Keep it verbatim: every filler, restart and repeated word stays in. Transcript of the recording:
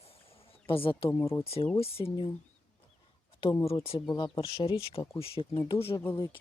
Позатому році осінню. В тому році була перша річка, кущик не дуже великий.